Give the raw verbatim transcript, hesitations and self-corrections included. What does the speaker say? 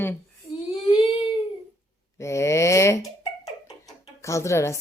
Ve kaldır Aras.